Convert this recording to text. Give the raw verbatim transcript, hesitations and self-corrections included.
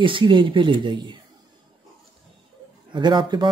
AC range पे ले जाइए। अगर आपके पास।